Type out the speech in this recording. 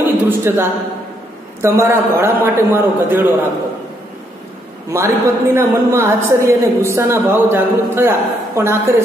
કેવી ધૃષ્ટતા! તમારા ઘોડા માટે મારો ગધેડો રાખો. મારી પત્નીના મનમાં આશ્ચર્ય અને ગુસ્સાના ભાવ જાગૃત થયા, પણ આખરે